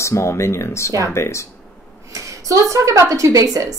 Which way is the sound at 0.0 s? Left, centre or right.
Left.